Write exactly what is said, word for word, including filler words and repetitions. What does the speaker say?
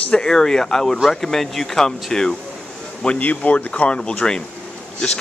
This is the area I would recommend you come to when you board the Carnival Dream. Just